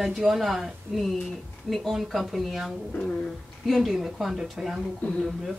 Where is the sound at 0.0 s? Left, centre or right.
Centre.